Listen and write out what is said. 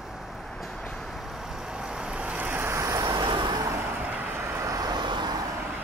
(no speech)